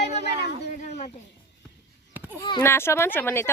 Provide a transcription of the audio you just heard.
না, সমান সমান। এটা।